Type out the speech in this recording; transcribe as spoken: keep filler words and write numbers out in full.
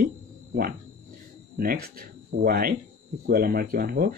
One. Next, y equal আমাৰ কিমান হ'ব?